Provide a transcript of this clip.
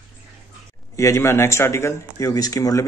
ये जी मेरा next article, ये होगी इसकी मॉडल।